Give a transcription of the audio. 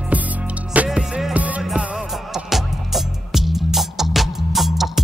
Say,